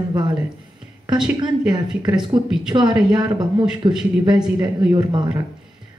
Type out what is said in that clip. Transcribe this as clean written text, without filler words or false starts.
În vale. Ca și când le-ar fi crescut picioare, iarba, mușchiul și livezile îi urmară.